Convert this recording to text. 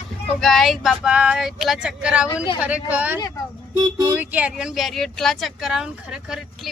તો ગાઈસ, બાપા, એટલા ચક્કર આવું ને ખરેખર. મૂવી કેરિયન બેરિયન, એટલા ચક્કર આવું ને ખરેખર એટલી.